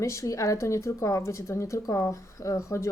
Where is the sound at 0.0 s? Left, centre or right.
Left.